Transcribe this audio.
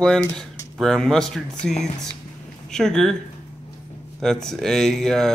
Blend, brown mustard seeds, sugar. That's a